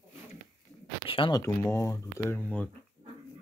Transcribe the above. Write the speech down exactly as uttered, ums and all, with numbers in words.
Siano tu mo, tu też mo.